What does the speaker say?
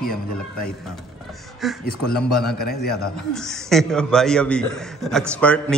है मुझे लगता है इतना, इसको लंबा ना करें ज्यादा। भाई अभी एक्सपर्ट नहीं।